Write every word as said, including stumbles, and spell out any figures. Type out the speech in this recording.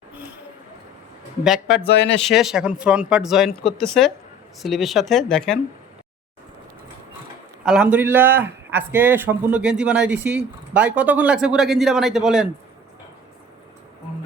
Back part জয়েনের শেষ, এখন front part joint করতেছে স্লিভের সাথে। দেখেন, আলহামদুলিল্লাহ, আজকে সম্পূর্ণ গেঞ্জি বানাই দিছি। ভাই, কতক্ষণ লাগছে পুরো গেঞ্জিটা বানাইতে বলেন?